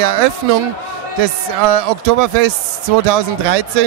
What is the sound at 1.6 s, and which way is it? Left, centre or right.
Speech, right.